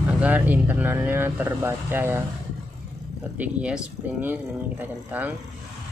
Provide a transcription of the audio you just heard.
Agar internalnya terbaca ya. Ketik yes seperti ini, selanjutnya kita centang.